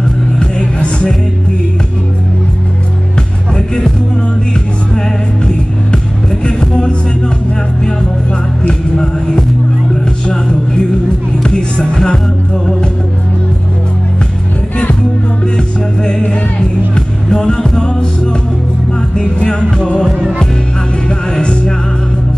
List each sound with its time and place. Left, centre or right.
0.4 s music: left
3.5 s music: left
6.4 s music: left
8.9 s music: left
11.4 s music: left
15.5 s music: left
19.1 s music: left